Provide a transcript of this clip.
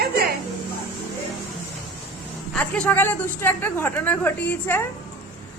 আজকে সকালে দুষ্ট একটা ঘটনা ঘটিয়েছে।